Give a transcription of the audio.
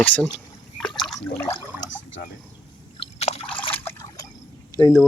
দেখছেন। অনেক মাছ জালে। এই।